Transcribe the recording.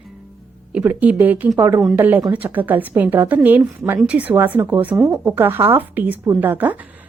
ఇప్పుడు ఈ baking powder ఉండలు లేకుండా చక్కగా కలిసిపోయిన తర్వాత నేను మంచి సువాసన కోసము ఒక half tea spoon దాకా